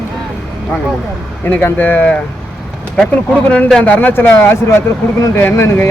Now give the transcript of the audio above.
வாங்க, எனக்கு அந்த டக்குன்னு கொடுக்கணுன்ட்டு அந்த அருணாச்சல ஆசீர்வாதத்தில் கொடுக்கணுன்ற எண்ணம் எனக்கு.